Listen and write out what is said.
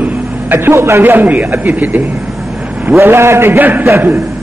အချို့တန်ပြမှုတွေအပြစ်ဖြစ်တယ်။ ဝလာတဂျတ်ဆဆူ။